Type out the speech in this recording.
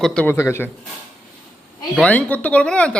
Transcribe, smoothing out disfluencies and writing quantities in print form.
করতে বসে গেছে। ড্রয়িং করতে করবে না।